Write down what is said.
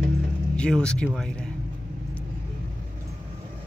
ये उसकी वायर है।